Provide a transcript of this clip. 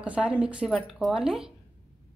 ఒకసారి మిక్సీ పట్టుకోవాలి.